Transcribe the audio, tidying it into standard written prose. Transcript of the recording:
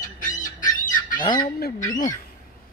Ah, may problema.